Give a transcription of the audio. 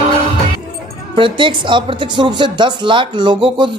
प्रत्यक्ष अप्रत्यक्ष रूप से 10 लाख लोगों को।